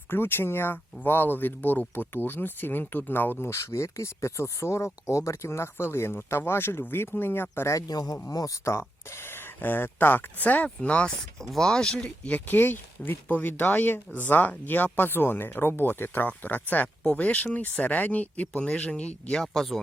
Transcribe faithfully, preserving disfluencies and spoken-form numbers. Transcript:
Включення валу відбору потужності, він тут на одну швидкість п'ятсот сорок обертів на хвилину, та важіль ввімкнення переднього моста. Е, так, це в нас важіль, який відповідає за діапазони роботи трактора. Це повишений, середній і понижений діапазон.